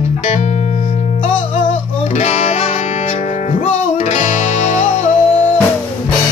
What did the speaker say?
Oh, oh, oh, oh, no.